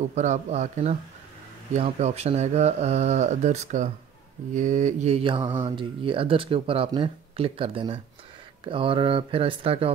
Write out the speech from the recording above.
ऊपर आप आके ना यहाँ पे ऑप्शन आएगा अदर्स का, ये यहाँ, हाँ जी, ये अदर्स के ऊपर आपने क्लिक कर देना है और फिर इस तरह का।